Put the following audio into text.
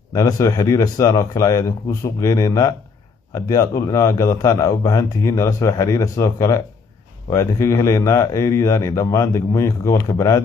Nala soo xiriira, sidaan oo kale ayaa idinkugu suuq geyneynaa. Haddii aad dhul inaad gadataan aa u baahan tihiin, nala soo xiriira. Sidoo kale waa idinkaga helaynaa eriyadan iyo dhammaan degmooyinka gobolka Banaadir.